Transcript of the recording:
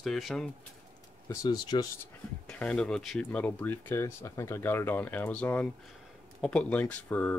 Station. This is just kind of a cheap metal briefcase. I think I got it on Amazon. I'll put links for